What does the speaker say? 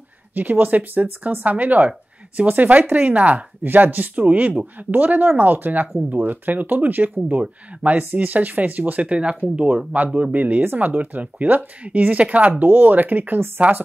De que você precisa descansar melhor. Se você vai treinar já destruído, dor é normal treinar com dor, eu treino todo dia com dor, mas existe a diferença de você treinar com dor, uma dor beleza, uma dor tranquila, e existe aquela dor, aquele cansaço.